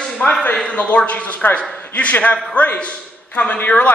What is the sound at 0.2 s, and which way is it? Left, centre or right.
A man's voice, left.